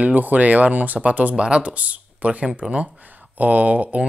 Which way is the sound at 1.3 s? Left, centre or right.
Right.